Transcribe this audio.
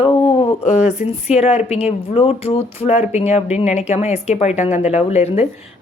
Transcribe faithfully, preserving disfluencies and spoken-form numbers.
சின்சியராக இருப்பீங்க, இவ்வளோ ட்ரூத்ஃபுல்லாக இருப்பீங்க அப்படின்னு நினைக்காம எஸ்கேப் ஆகிட்டாங்க அந்த லவ்லேருந்து.